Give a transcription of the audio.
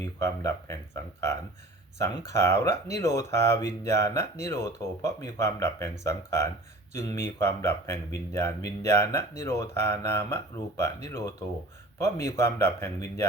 มีความดับแห่งสังขาร Saṅkhāranirodhā viññāṇanirodho เพราะมีความดับแห่งสังขาร จึงมีความดับแห่งวิญญาณ Viññāṇanirodhā nāmarūpanirodho เพราะมีความดับแห่งวิญญาณ